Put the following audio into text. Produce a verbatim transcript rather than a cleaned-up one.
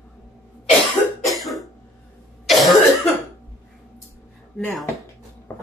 Now,